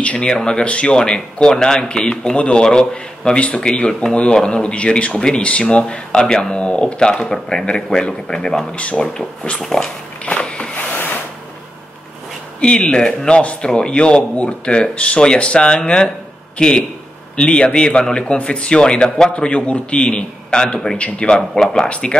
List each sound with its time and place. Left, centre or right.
0.0 s speech: left
0.3 s speech: centre
8.7 s speech: left
9.6 s speech: centre
10.4 s a sound: centre
12.5 s a man's voice: left
21.4 s speech: centre
21.8 s speech: left